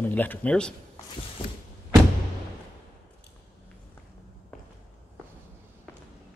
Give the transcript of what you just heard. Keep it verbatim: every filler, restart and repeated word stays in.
Electric mirrors.